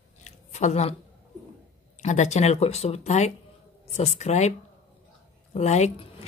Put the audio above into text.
Fadlan haddaad channelku cusub tahay, subscribe, like.